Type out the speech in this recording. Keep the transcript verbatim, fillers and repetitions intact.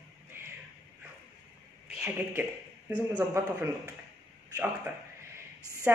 في حاجات كده لازم نظبطها في النطق مش أكتر.